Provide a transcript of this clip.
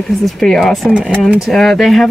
Because it's pretty awesome, and they have